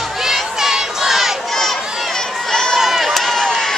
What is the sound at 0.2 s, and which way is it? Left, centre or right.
Crowd, centre.